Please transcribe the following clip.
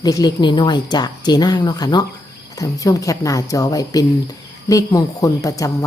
เล็กๆน้อยๆจากเจนางเนาะค่ะเนาะท่านผู้ชมแคปหน้าจอไว้เป็นเลขมงคลประจำ